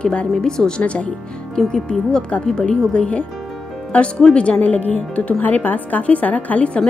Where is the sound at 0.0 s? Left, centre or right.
Left.